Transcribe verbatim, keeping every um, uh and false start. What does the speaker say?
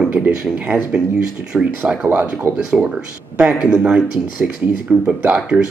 Conditioning has been used to treat psychological disorders. Back in the nineteen sixties, a group of doctors